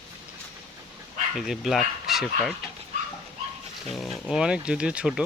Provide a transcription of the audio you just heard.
এই যে black shepherd. তো ও অনেক যদিও ছোট,